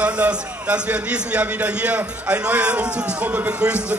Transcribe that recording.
Besonders, dass wir in diesem Jahr wieder hier eine neue Umzugsgruppe begrüßen zu